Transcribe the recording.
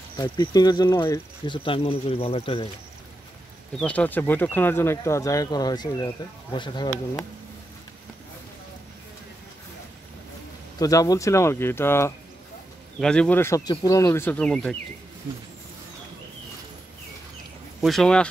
তাই পিকনিকের জন্য এই রিসোর্টটা আমি মনে করি ভালো একটা জায়গা। এই পাশটা হচ্ছে বৈঠকখানার জন্য একটা জায়গা করা হয়েছে এই জায়গাতে বসে থাকার জন্য। তো যা বলছিলাম আর কি, এটা গাজীপুরের সবচেয়ে পুরনো রিসোর্টের মধ্যে একটি। ওই সময়।